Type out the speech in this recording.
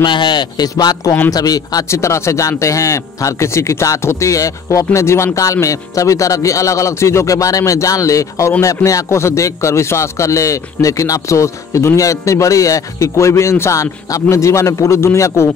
है। इस बात को हम सभी अच्छी तरह से जानते हैं। हर किसी की चाहत होती है वो अपने जीवन काल में सभी तरह की अलग अलग चीज़ों के बारे में जान ले और उन्हें अपनी आंखों से देखकर विश्वास कर ले। लेकिन अफसोस, ये दुनिया इतनी बड़ी है कि कोई भी इंसान अपने जीवन में पूरी दुनिया को